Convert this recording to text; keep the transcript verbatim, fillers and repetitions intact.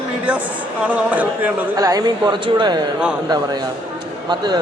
Medias ആണ് നമ്മളെ help ചെയ്യേണ്ടത്. അല്ല, I mean കുറച്ചുകൂടെ എന്താ പറയാ, മറ്റ്.